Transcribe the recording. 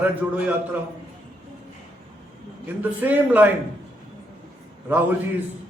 Jodo Yatra. In the same line, Rahulji is